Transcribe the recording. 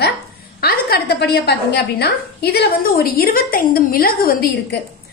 அதுக்கு அடுத்தபடியா பாத்தீங்க அப்படின்னா இதுல வந்து ஒரு 25 மிளகு வந்து இருக்கு.